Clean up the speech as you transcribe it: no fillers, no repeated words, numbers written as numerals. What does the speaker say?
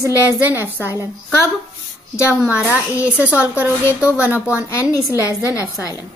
Less than epsilon. कब? जब हमारा ये इसे सॉल्व करोगे तो 1 upon n is less than epsilon.